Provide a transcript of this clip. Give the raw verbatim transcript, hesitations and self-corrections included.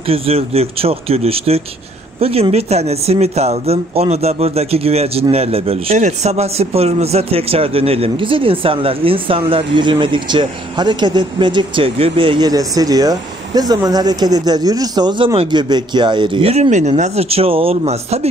Üzüldük, çok gülüştük. Bugün bir tane simit aldım. Onu da buradaki güvercinlerle bölüştüm. Evet, sabah sporumuza tekrar dönelim. Güzel insanlar, insanlar yürümedikçe, hareket etmedikçe göbeği yere seriyor. Ne zaman hareket eder yürürse o zaman göbek yağı eriyor. Yürümenin azı çoğu olmaz. Tabii.